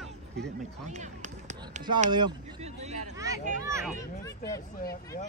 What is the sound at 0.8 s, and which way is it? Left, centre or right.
Speech, right.